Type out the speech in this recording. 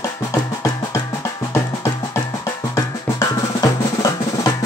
(no speech)